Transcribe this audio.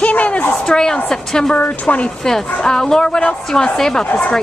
Came in as a stray on September 25th. Laura, what else do you want to say about this great